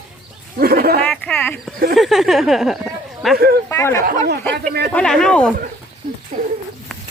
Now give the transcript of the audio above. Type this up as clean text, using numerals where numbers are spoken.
ปลาค่ะ มาพอละพอละเฮา